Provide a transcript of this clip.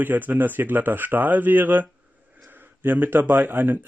Als wenn das hier glatter Stahl wäre. Wir haben mit dabei einen